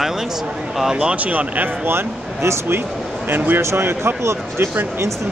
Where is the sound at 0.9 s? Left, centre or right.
Right.